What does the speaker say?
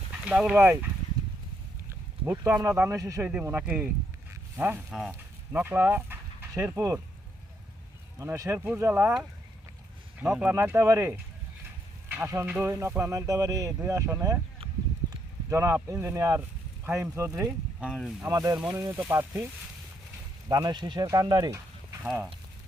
ডাকুর ভাই, ভোট তো আমরা ধানের শীষই দিব নাকি? হ্যাঁ। হ্যাঁ। নকলা শেরপুর, মানে শেরপুর জেলা নকলা নালিতাবাড়ি আসন 2, নকলা নালিতাবাড়ি 2 আসনে জনাব ইঞ্জিনিয়ার ফাহিম চৌধুরী আমাদের মনোনীত প্রার্থী, ধানের শীষের কান্ডারি। হ্যাঁ।